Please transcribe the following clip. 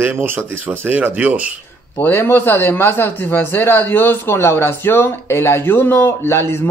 Podemos satisfacer a Dios. Podemos además satisfacer a Dios con la oración, el ayuno, la limosna.